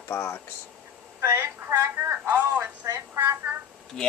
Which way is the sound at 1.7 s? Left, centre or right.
Right.